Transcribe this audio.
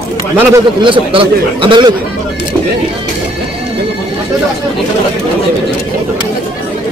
না না, দাঁড়া, আমি।